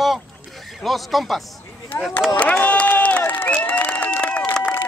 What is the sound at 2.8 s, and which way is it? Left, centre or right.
Crowd, left.